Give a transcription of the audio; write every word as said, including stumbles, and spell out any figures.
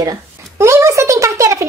Nem você tem carteira, filho.